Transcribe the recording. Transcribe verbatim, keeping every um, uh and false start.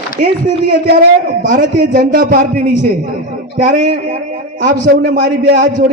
એ સ્થિતિ અત્યારે ભારતીય જનતા પાર્ટીની છે. ત્યારે આપ સૌને મારી બે હાથ જોડી.